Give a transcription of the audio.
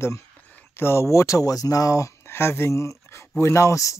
The water was now having, we're now